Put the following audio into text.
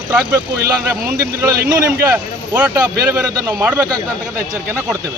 ಆಗಬೇಕು. ಇಲ್ಲಾಂದ್ರೆ ಮುಂದಿನ ದಿನಗಳಲ್ಲಿ ಇನ್ನೂ ನಿಮಗೆ ಹೋರಾಟ ಬೇರೆ ಬೇರೆದನ್ನು ನಾವು ಮಾಡಬೇಕಾಗ್ತದೆ ಅಂತಕ್ಕಂಥ ಎಚ್ಚರಿಕೆಯನ್ನು ಕೊಡ್ತೇವೆ.